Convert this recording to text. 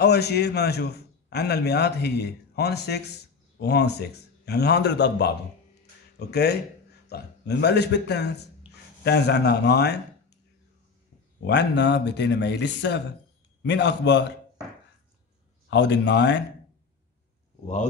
أول شيء بدنا نشوف عندنا المئات هي هون 6 وهون 6، يعني ال 100 قد بعضهم. Okay، طيب بنبلش بال tens. Tens عندنا 9 وعندنا بتاني ميل 7. مين أكبر؟ هودي ال 9 وهودي.